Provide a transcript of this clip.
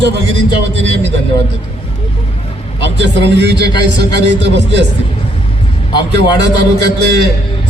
भगिनींच्या वतीने मी धन्यवाद देतो. आमचे श्रमजीवीचे काही सहकारी इथं बसले असतील. आमचे वाडा तालुक्यातले.